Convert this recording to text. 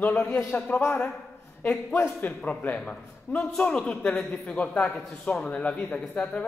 Non lo riesci a trovare? E questo è il problema. Non sono tutte le difficoltà che ci sono nella vita che stai attraversando.